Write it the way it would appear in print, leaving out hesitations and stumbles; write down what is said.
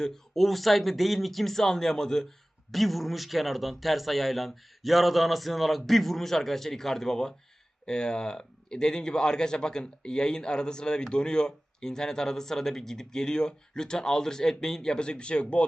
Offside mi değil mi kimse anlayamadı. Bir vurmuş kenardan ters ayağıyla. Yaradana sığınarak bir vurmuş arkadaşlar Icardi baba. Dediğim gibi arkadaşlar bakın yayın arada sırada bir donuyor. İnternet arada sırada bir gidip geliyor. Lütfen aldırış etmeyin. Yapacak bir şey yok. Bu